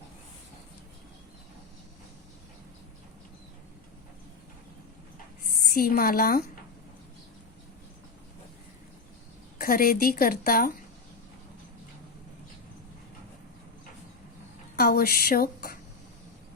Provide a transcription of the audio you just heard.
सीमाला खरेदीकरता आवश्यक.